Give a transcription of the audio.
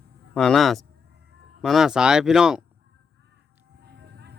มาหน้าสายพี่น้อง